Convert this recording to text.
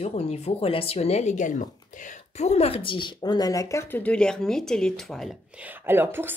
Au niveau relationnel également. Pour mardi, on a la carte de l'ermite et l'étoile. Alors pour